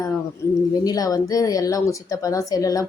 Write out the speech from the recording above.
வெண்ணிலா வந்து எல்லாம் உங்கள் சித்தப்பா தான் செல்லெல்லாம்.